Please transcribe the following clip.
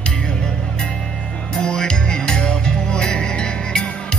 飞呀飞。